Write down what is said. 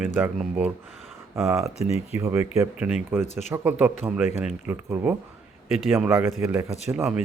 দাগ নম্বর, তিনি কীভাবে ক্যাব ট্রেনিং করেছে, সকল তথ্য আমরা এখানে ইনক্লুড করব। এটি আমরা আগে থেকে লেখা ছিল, আমি।